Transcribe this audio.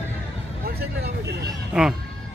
अँ।